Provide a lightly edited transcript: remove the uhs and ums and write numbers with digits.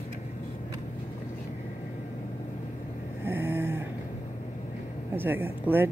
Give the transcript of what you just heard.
What's that got? Lead.